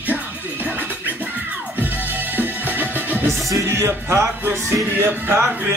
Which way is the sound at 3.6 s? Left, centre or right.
Right.